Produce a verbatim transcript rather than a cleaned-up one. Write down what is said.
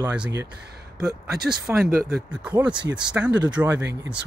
It. But I just find that the, the quality, the standard of driving in